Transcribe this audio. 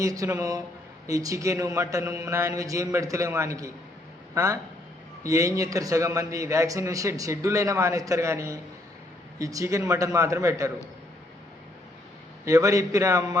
చేస్తున్నాము? ఈ chicken, mutton, non veg ఏం పెడతలేము వానికి. ఏం చేస్తారు? సగం మంది వ్యాక్సినేషన్ షెడ్యూల్ అయినా మానేస్తారు, కానీ ఈ చికెన్ మటన్ మాత్రం పెట్టరు. ఎవరు చెప్పినా అమ్మ?